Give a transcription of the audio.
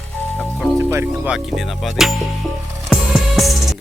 അപ്പോൾ കുറച്ച് പരിക്ക് ബാക്കിയുണ്ടായിരുന്നു. അപ്പോൾ അത്.